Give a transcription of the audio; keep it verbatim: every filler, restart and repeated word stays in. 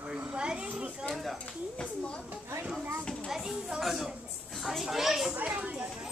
Why did he go? Why did he go? Oh, no.